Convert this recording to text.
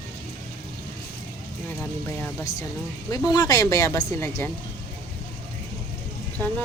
Maraming bayabas dyan, oh. May bunga kayang bayabas nila dyan? Sana.